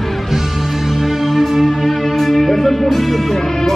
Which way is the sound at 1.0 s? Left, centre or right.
Centre.